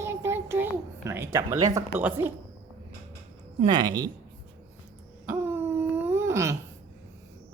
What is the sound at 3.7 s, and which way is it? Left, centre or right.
Speech, centre.